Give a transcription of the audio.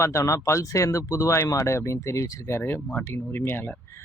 பார்த்தோம்னா பல் சேர்ந்து புதுவாய் மாடு அப்படின்னு தெரிவிச்சிருக்காரு மாட்டின் உரிமையாளர்.